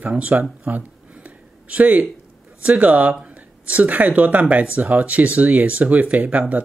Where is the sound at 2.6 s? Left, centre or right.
Right.